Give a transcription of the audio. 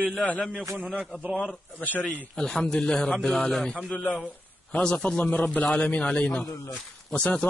لله لم يكن هناك أضرار بشرية. الحمد لله رب العالمين. الحمد لله. هذا فضلا من رب العالمين علينا. الحمد لله. وسنة.